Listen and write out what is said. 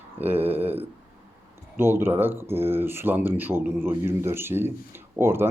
Doldurarak sulandırmış olduğunuz o 24 şeyi oradan.